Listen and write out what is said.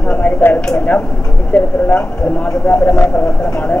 മഹാമാരി കാലത്തുമെല്ലാം ഇത്തരത്തിലുള്ള ഒരു മാതൃകാപരമായ പ്രവർത്തനമാണ്.